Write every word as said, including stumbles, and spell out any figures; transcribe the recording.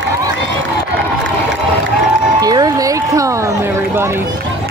Here they come, everybody.